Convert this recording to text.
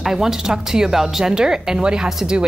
I want to talk to you about gender and what it has to do